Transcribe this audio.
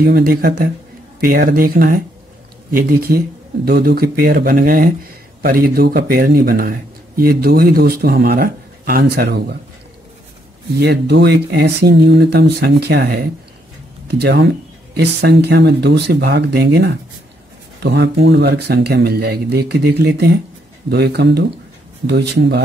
में देखा था, पेयर देखना है। ये देखिए दो दो के पेयर बन गए हैं, पर ये दो का पेयर नहीं बना है। ये दो ही दोस्तों हमारा आंसर होगा। ये दो एक ऐसी न्यूनतम संख्या है कि जब हम इस संख्या में दो से भाग देंगे ना तो हमें पूर्ण वर्ग संख्या मिल जाएगी। देख के देख लेते हैं, 2 एकम 2, 2 6 12।